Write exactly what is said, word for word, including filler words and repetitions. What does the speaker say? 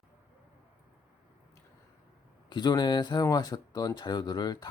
기존에 사용하셨던 자료들을 다.